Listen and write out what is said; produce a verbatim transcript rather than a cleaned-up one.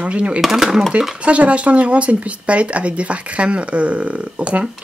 Géniaux et bien pigmentés. Ça j'avais acheté en Iran, c'est une petite palette avec des fards crème euh, ronds.